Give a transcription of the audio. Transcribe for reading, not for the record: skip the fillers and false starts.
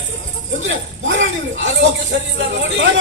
ಅಂದ್ರೆ ಮಹಾರಾಣಿಯವರು. ಆರೋಗ್ಯ ಸರಿ ಇಲ್ಲ ನೋಡಿ.